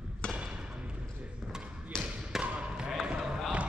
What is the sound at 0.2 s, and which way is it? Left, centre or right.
Thump, left.